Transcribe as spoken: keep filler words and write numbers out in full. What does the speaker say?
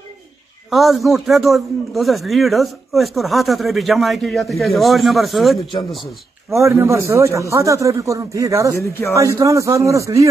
آز برونٛٹھ ترٛےٚ دۄہ دٔز اَسہِ لیٖڈ حظ، أسۍ کوٚر ہَتھ ہَتھ رۄپیہِ جمع أکہِ ییٚتہِ کیٛازِ وارڈ مٮ۪مبر سۭتۍ، وارڈ مٮ۪مبر سۭتۍ ہَتھ ہَتھ رۄپیہِ کوٚر فی گرس۔ اَسہِ ٹرانسفارمرس لیٖڈ۔